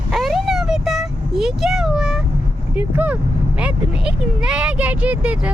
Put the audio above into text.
अरे नोबिता, ये क्या हुआ? रुको, मैं तुम्हें एक नया गैजेट देता।